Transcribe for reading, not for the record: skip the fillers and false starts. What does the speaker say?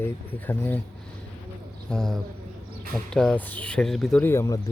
এখানে একটা শেডের ভিতরেই আমরা।